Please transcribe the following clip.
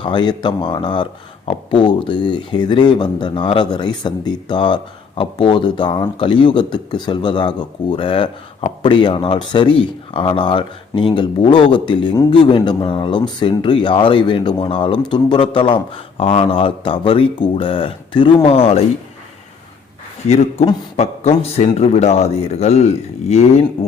ஆயத்தமானார். அப்போது எதிரே வந்த நாரதரை சந்தித்தார். அப்போது தான் கலியுகத்துக்கு செல்வதாக கூற, அப்படியானால் சரி, ஆனால் நீங்கள் பூலோகத்தில் எங்கு வேண்டுமானாலும் சென்று யாரை வேண்டுமானாலும் துன்புறுத்தலாம். ஆனால் தவறி கூட திருமாலை இருக்கும் பக்கம் சென்று விடாதீர்கள். ஏன்?